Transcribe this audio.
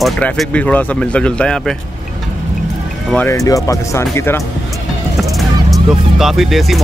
और ट्रैफिक भी थोड़ा सा मिलता जुलता है यहाँ पे हमारे इंडिया और पाकिस्तान की तरह। तो काफ़ी देसी।